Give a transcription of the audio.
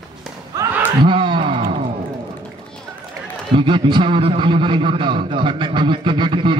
മികച്ച ഒരു ഡെലിവറി കൊണ്ട് കണ്ണന്റെ വിക്കറ്റ് എടുത്തി.